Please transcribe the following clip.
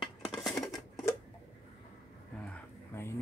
Nah, ini.